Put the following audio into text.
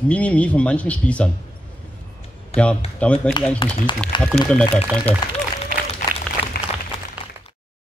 Mimimi von manchen Spießern. Ja, damit möchte ich eigentlich schon schließen. Ich habe genug gemeckert. Danke.